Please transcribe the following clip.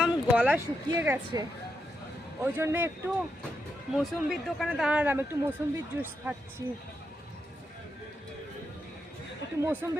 গলা শুকিয়ে গেছে, ওই জন্য একটু মৌসুম্বির দোকানে দাঁড়ালাম, একটু মৌসুম্বির জুস খাচ্ছি, একটু মৌসুম্বি।